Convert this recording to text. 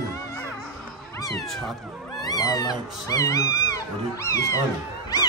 It's a chocolate lilac sherbet. Or this honey.